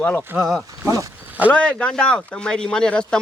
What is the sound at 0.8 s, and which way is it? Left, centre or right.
Speech, right.